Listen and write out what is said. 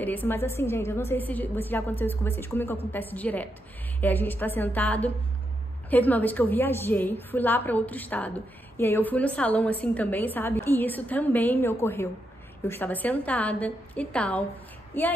Interesse, mas assim, gente, eu não sei se já aconteceu isso com vocês, comigo acontece direto. A gente tá sentado, teve uma vez que eu viajei, fui lá pra outro estado, e aí eu fui no salão assim também, sabe? E isso também me ocorreu. Eu estava sentada e tal, e aí